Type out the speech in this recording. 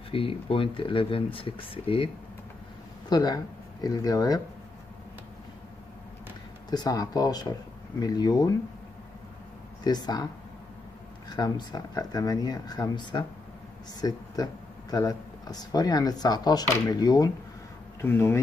في 0.1168، طلع الجواب 19 مليون 9 5، لا، 8 5 6 3 أصفار، يعني 19 مليون 800.